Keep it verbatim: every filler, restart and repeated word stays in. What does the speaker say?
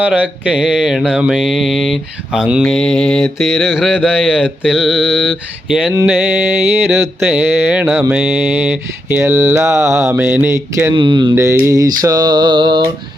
മറക്കേണമേ. അങ്ങേ തിരുഹൃദയത്തിൽ എന്നെ ഇരുത്തേണമേ. എല്ലാം എനിക്കെന്റെ ഈശോ.